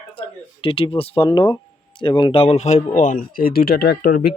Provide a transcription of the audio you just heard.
TT 55 এবং 551, এই দুইটা ট্রাক্টর।